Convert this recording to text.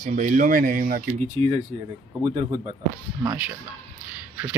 भाई लो में नहीं होगा क्योंकि चीज़ ऐसी है, देखो कबूतर खुद बता। माशाल्लाह।